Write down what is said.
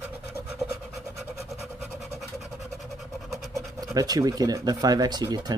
I bet you we could, the 5X, you get 10.